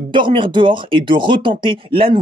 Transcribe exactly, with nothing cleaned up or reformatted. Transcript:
Dormir dehors et de retenter la nouvelle.